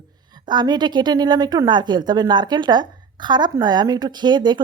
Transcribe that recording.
আমি এটা কেটে নিলাম একটু নারকেল, তবে নারকেলটা খারাপ নয়, আমি একটু খেয়ে দেখলাম।